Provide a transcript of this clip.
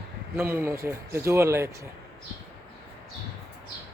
નમૂનો છે જે જોવાલાયક છે.